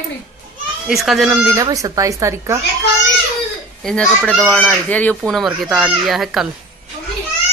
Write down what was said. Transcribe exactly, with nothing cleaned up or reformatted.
इसका जन्मदिन है भाई सत्ताईस तारीख का। इसने कपड़े दबाना आ रही थी यार, ये पूनम के तार लिया है कल।